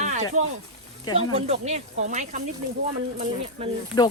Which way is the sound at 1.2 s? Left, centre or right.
Centre.